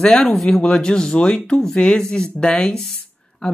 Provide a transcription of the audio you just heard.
0,18 vezes 10 a